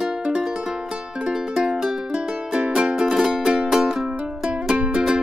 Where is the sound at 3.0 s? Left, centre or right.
Centre.